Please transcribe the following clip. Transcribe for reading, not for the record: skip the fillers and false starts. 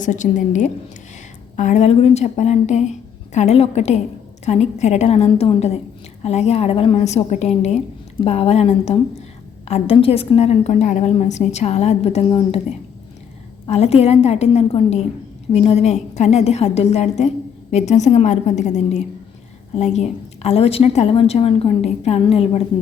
వచ్చిందండి. ఆడవాళ్ళ గురించి చెప్పాలంటే కడలు ఒక్కటే, కానీ కెరటాలు అనంతం ఉంటుంది. అలాగే ఆడవాళ్ళ మనసు ఒకటే అండి, భావాలు అనంతం. అర్థం చేసుకున్నారనుకోండి ఆడవాళ్ళ మనసుని చాలా అద్భుతంగా ఉంటుంది. అల తీరాన్ని దాటిందనుకోండి వినోదమే, కానీ అదే హద్దులు దాటితే విధ్వంసంగా మారిపోద్ది కదండి. అలాగే అల వచ్చినట్టు తల వంచామనుకోండి ప్రాణం నిలబడుతుంది.